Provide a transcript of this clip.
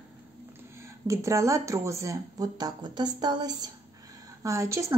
Гидролат розы. Вот так вот осталось. Честно